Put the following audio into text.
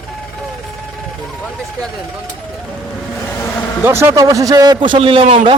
দর্শক, অবশেষে কুশল নিলাম আমরা।